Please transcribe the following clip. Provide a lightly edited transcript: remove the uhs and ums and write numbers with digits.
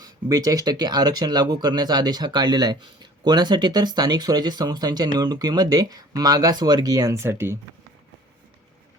42% आरक्षण लागू करण्याचा आदेश हा काढलेला आहे. कोणासाठी? तर स्थानिक स्वराज्य संस्थांच्या निवडणुकीमध्ये मागासवर्गीयांसाठी.